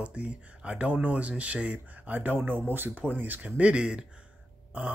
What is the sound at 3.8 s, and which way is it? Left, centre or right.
Speech, centre.